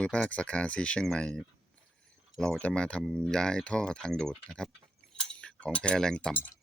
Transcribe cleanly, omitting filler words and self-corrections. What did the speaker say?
มิภาคสาขาศรีเชียงใหม่ เราจะมาทำย้ายท่อทางดูดนะครับ ของแพแรงต่ำ